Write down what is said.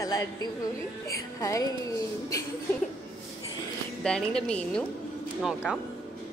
നല്ല അടിപൊളി. ഹായ്, ഇതാണ് ഇതിന്റെ മെനു, നോക്കാം.